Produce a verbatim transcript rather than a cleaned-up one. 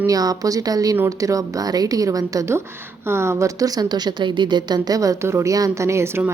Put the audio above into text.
ಆಪೋಸಿಟಲ್ಲಿ ನೋಡ್ತಿರೋ ರೈಟ್ಗೆ ಇರುವಂಥದ್ದು ವರ್ತೂರ್ ಸಂತೋಷ್ ಹತ್ರ ಇದ್ದಿದ್ದೆತ್ತಂತೆ, ವರ್ತೂರ್ ಒಡೆಯ ಅಂತಲೇ ಹೆಸರು.